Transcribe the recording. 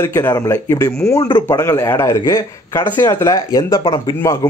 நேரமில்லை, இப்படி 3 படங்கள் ஆட் ஆயிருக்கு. கடைசி நேரத்தில் எந்த படம் பின்வாங்கும்?